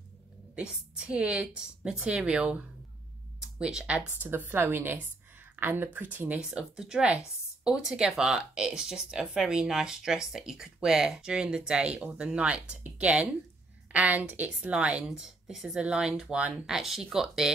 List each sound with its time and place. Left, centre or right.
0.6 s a woman's voice: right
3.3 s a sound: centre
4.2 s a woman's voice: right
6.4 s a woman's voice: centre; by 14.7 s right
14.7 s a woman's voice: right
15.0 s speech: centre
15.8 s a woman's voice: centre
16.6 s speech: centre